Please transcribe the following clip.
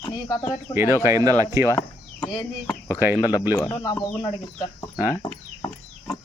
నీ కథ పెట్టుకుంటా. ఏదో ఒక 500 లక్కీవా? ఏంది? ఒక 500 డబ్బులు ఇవా? నా మొగుడు అడిగిస్తా. ఆ?